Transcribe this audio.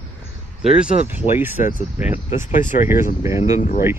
There's a place that's abandoned. This place right here is abandoned right